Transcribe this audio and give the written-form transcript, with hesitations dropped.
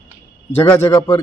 जगह जगह पर।